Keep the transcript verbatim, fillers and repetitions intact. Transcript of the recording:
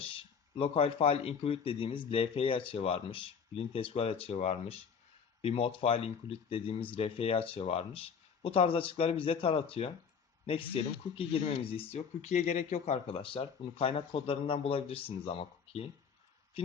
Local File Include dediğimiz L F I açığı varmış. Print S Q L açığı varmış. Remote File Include dediğimiz R F I açığı varmış. Bu tarz açıkları bize taratıyor. Next diyelim. Cookie girmemizi istiyor. Cookie'ye gerek yok arkadaşlar. Bunu kaynak kodlarından bulabilirsiniz ama cookie'yi.